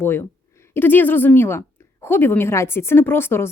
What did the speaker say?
І тоді я зрозуміла: хобі в еміграції – це не просто.